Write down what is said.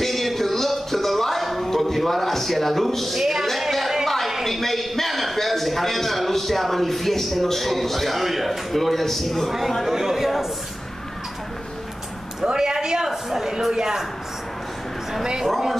Continue to look to the light. Continuar hacia la luz. And let that light be made manifest in Dejar que esa us. Luz sea manifiesta en nosotros. Gloria al Señor. Gloria a Dios, aleluya. Romans.